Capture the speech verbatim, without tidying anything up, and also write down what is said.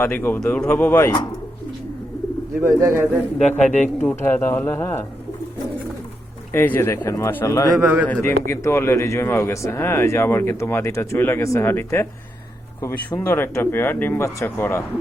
মাদি কবুতর উঠাবো ভাই? জি ভাই, দেখাই দেন। দেখাই দে একটু উঠায় তাহলে। হ্যাঁ, এই যে দেখেন মাশাআল্লাহ, ডিম কিন্তু অলরেডি জমা গেছে। হ্যাঁ, এই যে আবার কিন্তু মাদিটা চলে গেছে হাড়িতে। খুবই সুন্দর একটা পেয়ার, ডিম বাচ্চা করা।